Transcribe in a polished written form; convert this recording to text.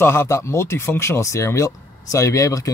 Also have that multifunctional steering wheel, so you'll be able to